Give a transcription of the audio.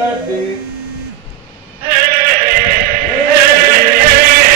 Birthday.